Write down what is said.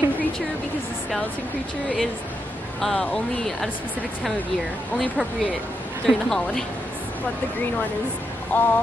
Creature, because the skeleton creature is only at a specific time of year, only appropriate during the holidays. But the green one is all